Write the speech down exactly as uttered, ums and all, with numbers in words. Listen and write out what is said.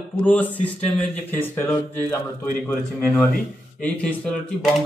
পুরো সিস্টেমের যে ফেজ ফেলোর যে আমরা তৈরি করেছি ম্যানুয়ালি, এই ফেজ ফেলোরটি বন্ধ।